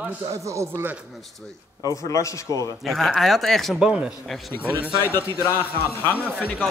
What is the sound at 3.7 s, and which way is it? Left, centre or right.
Speech, centre.